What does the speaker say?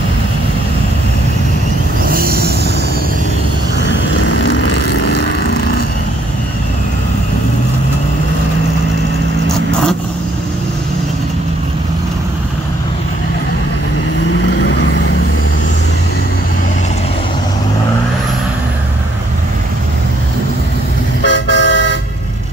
(no speech)